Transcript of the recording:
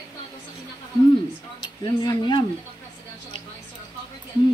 Yum, yum, yum.